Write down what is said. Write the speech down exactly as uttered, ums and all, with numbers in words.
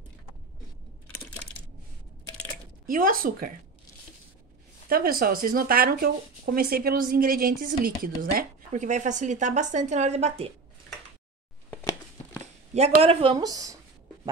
E o açúcar. Então, pessoal, vocês notaram que eu comecei pelos ingredientes líquidos, né? Porque vai facilitar bastante na hora de bater. E agora vamos